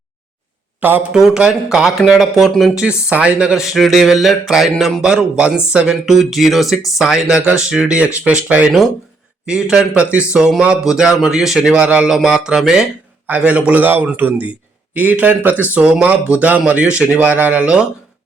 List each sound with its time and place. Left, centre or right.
0.8 s speech: right
1.1 s speech: centre
2.0 s speech: centre
2.7 s speech: centre
6.1 s speech: centre
11.7 s speech: centre
13.2 s a man's voice: right
15.7 s speech: centre